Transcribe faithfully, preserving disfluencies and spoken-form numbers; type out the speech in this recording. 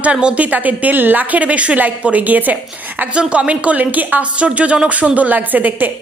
মধ্যেই তাতে দেড় লাখের বেশি লাইক পড়ে গিয়েছে। একজন কমেন্ট করলেন, কি আশ্চর্যজনক সুন্দর লাগছে দেখতে।